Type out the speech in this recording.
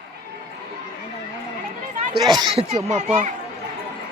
அம்மா அப்பா.